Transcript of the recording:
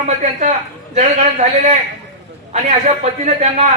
त्यांचा जडणघडण झालेलं आहे आणि अशा पद्धतीने त्यांना.